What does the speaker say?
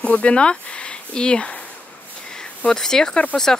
Глубина. И вот в тех корпусах.